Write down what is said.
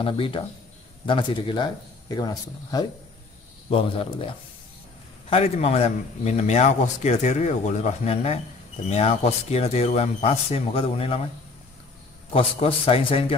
ධන බීටා ධන තීටා කියලා ඒක වෙනස් වුණා. හරි. බොහොම සරල දෙයක්. හරි, ඉතින් මම දැන් මෙන්න මෙයා cos කියලා තේරුවේ, ඔයගොල්ලෝ ප්‍රශ්නයක් නැහැ. දැන් මෙයා cos කියලා තේරුවන් පස්සේ මොකද වුනේ ළමයි? Cos cos sin sin.